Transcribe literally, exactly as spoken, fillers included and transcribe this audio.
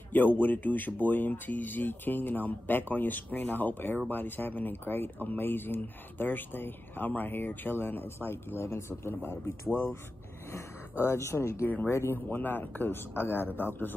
Yo, what it do? It's your boy M T Z King, and I'm back on your screen. I hope everybody's having a great, amazing Thursday. I'm right here chilling. It's like eleven something, about to be twelve. Uh, I just finished getting ready. Why not? Because I got a doctor's